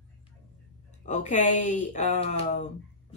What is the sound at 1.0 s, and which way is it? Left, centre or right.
Speech, left.